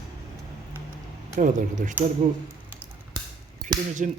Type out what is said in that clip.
Evet arkadaşlar, bu pilimizin.